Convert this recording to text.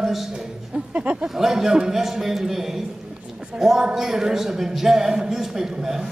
On this stage. Now, ladies and gentlemen, yesterday and today, four theaters have been jammed with newspapermen.